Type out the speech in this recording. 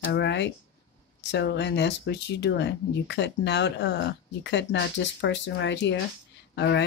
All right. So, and that's what you're doing. You're cutting out this person right here. All right.